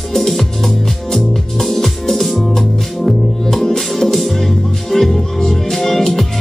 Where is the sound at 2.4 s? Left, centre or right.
Centre.